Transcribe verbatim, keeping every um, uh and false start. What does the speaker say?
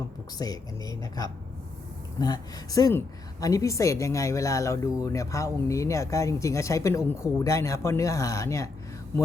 ปลุกเสกอันนี้นะครับ นะซึ่งอันนี้พิเศษยังไงเวลาเราดูเนี่ยพระองค์นี้เนี่ยก็จริงๆก็ใช้เป็นองค์ครูได้นะครับเพราะเนื้อหาเนี่ย